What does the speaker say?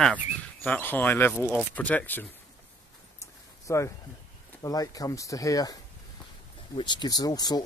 Have that high level of protection. So the lake comes to here, which gives us all sorts.